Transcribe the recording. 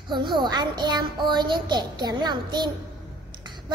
Huống hồ anh em, ôi những kẻ kém lòng tin.